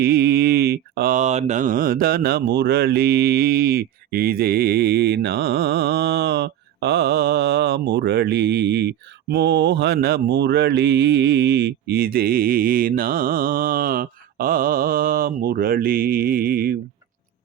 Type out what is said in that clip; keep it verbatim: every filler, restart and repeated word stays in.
ఆనందన మురళి ఇదేనా ఆ మురళి, మోహన మురళి ఇదేనా ఆ మురళి.